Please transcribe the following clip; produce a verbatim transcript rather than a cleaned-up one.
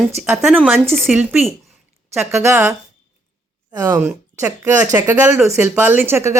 అతను మంచి శిల్పి, చక్కగా చెక్క చెక్కగలడు, శిల్పాలని చెక్కగలడు.